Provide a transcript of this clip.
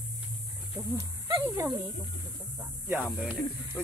Ay, amigo. Ya, hombre, doña.